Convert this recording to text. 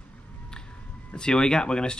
Let's see what we got. We're going to